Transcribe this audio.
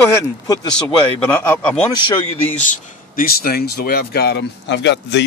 Go ahead and put this away, but I want to show you these things the way I've got them. I've got the